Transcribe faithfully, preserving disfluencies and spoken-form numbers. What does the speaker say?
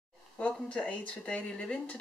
Welcome to Aids for Daily Living.